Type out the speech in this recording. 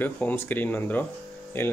Home screen வந்துடும். இதில்.